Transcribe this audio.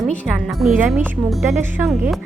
রান্না। নিরামিষ মুগ ডালের সঙ্গে।